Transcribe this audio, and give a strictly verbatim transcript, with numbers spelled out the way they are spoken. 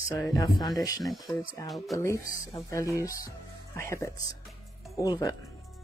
So our foundation includes our beliefs, our values, our habits, all of it.